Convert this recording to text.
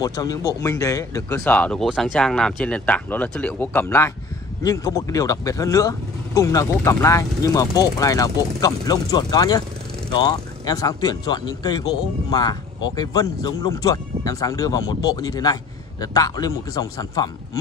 Một trong những bộ minh đế được cơ sở đồ gỗ Sáng Trang làm trên nền tảng đó là chất liệu gỗ cẩm lai. Nhưng có một cái điều đặc biệt hơn nữa, cùng là gỗ cẩm lai nhưng mà bộ này là bộ cẩm lông chuột các bác nhé. Đó, em Sáng tuyển chọn những cây gỗ mà có cái vân giống lông chuột, em Sáng đưa vào một bộ như thế này để tạo lên một cái dòng sản phẩm.